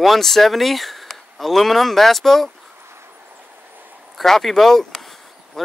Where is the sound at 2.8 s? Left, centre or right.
Right.